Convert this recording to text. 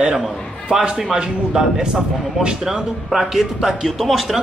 Mano. Faz tua imagem mudar dessa forma, mostrando pra que tu tá aqui. Eu tô mostrando.